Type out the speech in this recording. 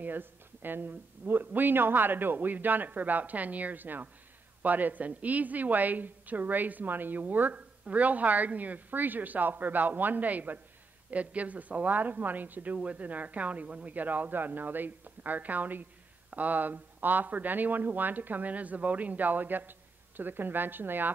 Is, and we know how to do it. We've done it for about 10 years now. But it's an easy way to raise money. You work real hard and you freeze yourself for about one day, but it gives us a lot of money to do with in our county when we get all done. Now, our county offered anyone who wanted to come in as a voting delegate to the convention. They